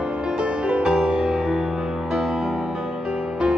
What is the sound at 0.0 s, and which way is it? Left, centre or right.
Music, right.